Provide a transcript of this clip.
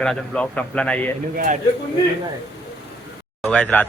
अजून ब्लॉग संपला नाहीये. गाईज.